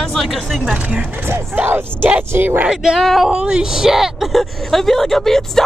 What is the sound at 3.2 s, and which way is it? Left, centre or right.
Speech, centre.